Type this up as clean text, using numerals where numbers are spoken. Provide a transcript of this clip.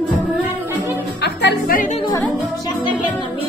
Аттарыңыз бар еді ғой? Пышақ.